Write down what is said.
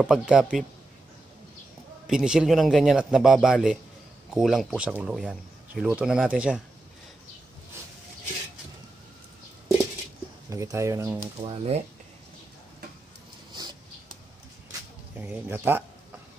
Pagka pinisil nyo ng ganyan at nababali, kulang po sa kulo yan. So, iluto na natin siya. Lagay tayo ng kawali. Okay, gata.